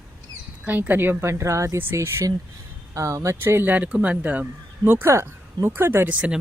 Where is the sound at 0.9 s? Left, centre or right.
Right.